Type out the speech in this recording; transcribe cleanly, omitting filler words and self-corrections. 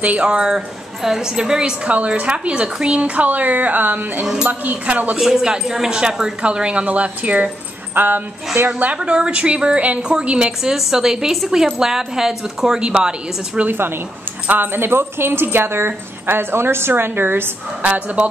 They are, let's see, they're various colors. Happy is a cream color, and Lucky kind of looks like it's got German Shepherd coloring on the left here. They are Labrador Retriever and Corgi mixes, so they basically have lab heads with Corgi bodies. It's really funny. And they both came together as owner surrenders to the